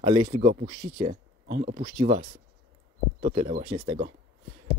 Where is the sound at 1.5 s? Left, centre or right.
Right.